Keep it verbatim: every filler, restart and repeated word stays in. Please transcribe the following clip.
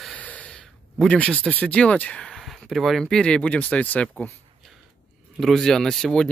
Будем сейчас это все делать. Приварим перья и будем ставить цепку. Друзья, на сегодня.